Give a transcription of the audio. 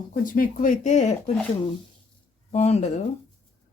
కొంచెం ఎక్కువైతే కొంచెం బాగుండదు.